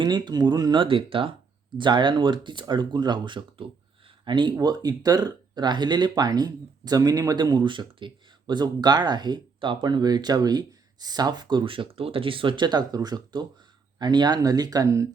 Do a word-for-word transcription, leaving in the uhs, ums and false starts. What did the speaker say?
जमिनीत मुरून न देता जाळ्यांवरतीच अडकून राहू शकतो आणि व इतर राहिलेले पाणी जमिनीमध्ये मुरू शकते व जो गाळ आहे तो आपण वेळच्या वेळी साफ करू शकतो, त्याची स्वच्छता करू शकतो आणि या नलिकां.